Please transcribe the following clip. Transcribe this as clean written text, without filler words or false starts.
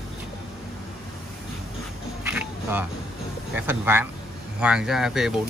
Rồi, cái phần ván Hoàng gia V4.